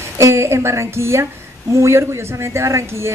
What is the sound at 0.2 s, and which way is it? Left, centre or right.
Speech, right.